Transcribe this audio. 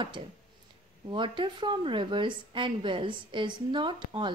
Water. Water from rivers and wells is not